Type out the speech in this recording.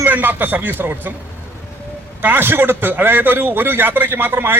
വേണ്ടാത്ത സർവീസ് റോഡ്സും കാശ് കൊടുത്ത്, അതായത് ഒരു യാത്രയ്ക്ക് മാത്രം.